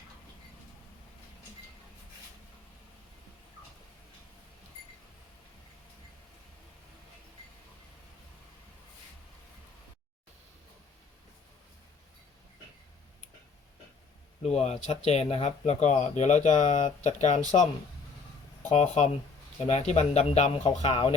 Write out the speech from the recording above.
รั่วชัดเจนนะครับ แล้วก็เดี๋ยวเราจะจัดการซ่อม คอคอมเห็นไหมที่มันดำๆขาวๆเนี่ย